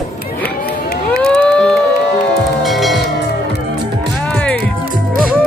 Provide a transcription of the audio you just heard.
Nice!